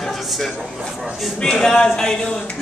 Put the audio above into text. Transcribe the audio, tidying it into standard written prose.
Just sit on the front. It's me, guys. How you doing?